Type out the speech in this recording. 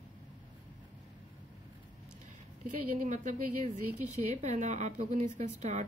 ठीक है, यानी मतलब कि ये जी की शेप है ना, आप लोगों ने इसका स्टार्ट।